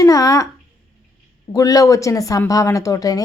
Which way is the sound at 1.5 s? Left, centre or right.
Left.